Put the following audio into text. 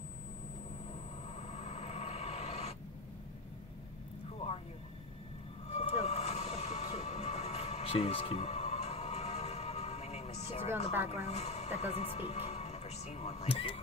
Who are you? She's real cute in the back. She is cute. My name is Sarah She's the girl in the background that doesn't speak. I've never seen one like you.